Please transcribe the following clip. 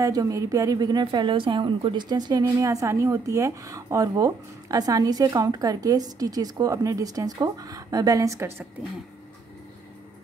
जो मेरी प्यारी बिगिनर फेलोज़ हैं उनको डिस्टेंस लेने में आसानी होती है और वो आसानी से काउंट करके स्टिचेस को अपने डिस्टेंस को बैलेंस कर सकते हैं।